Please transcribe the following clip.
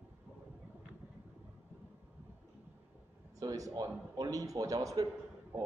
So it's on only for JavaScript or